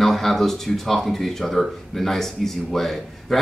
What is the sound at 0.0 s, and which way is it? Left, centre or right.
Speech, centre.